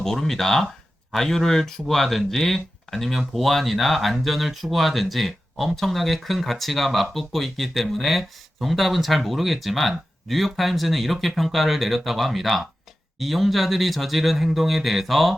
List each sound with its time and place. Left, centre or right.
0.0 s speech: centre